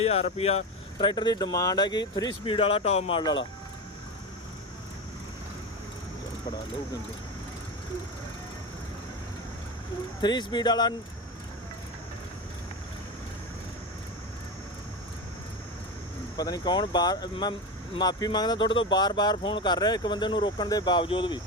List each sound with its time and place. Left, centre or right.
0.0 s speech: left
10.2 s speech: centre
16.4 s speech: centre